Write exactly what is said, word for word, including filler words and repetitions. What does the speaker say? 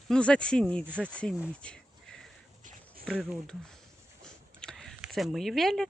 Ну, зацініть, зацініть природу. Це мій велик.